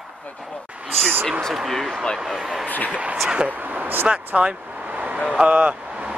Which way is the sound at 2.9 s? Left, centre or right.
Right.